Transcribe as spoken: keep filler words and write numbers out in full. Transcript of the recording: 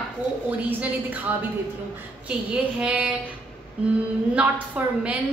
आपको ओरिजिनली दिखा भी देती हूँ कि ये है not for main.